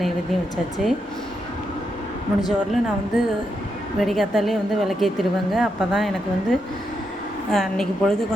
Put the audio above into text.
நைவேத்தியம் வச்சாச்சு. முடிஞ்ச வரலும் நான் வந்து வெடிகாத்தாலே வந்து விளக்கேத்திடுவேங்க. அப்போ தான் எனக்கு வந்து அன்றைக்கி பொழுது.